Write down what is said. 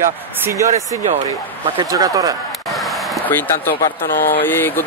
Signore e signori, ma che giocatore è? Qui intanto partono i Good.